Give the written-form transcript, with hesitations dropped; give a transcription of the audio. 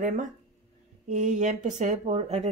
Crema y ya empecé por agregar.